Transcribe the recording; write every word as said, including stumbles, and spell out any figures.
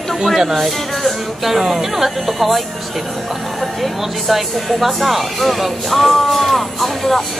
いいんじゃない？うん、こっちのがちょっと可愛くしてるのかな。こっち文字台ここがさ、違うじゃん。あー、あ、本当だ。